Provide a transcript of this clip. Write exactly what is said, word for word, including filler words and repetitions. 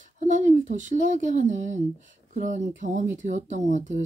하나님을 더 신뢰하게 하는 그런 경험이 되었던 것 같아요.